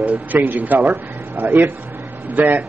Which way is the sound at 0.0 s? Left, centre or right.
Centre.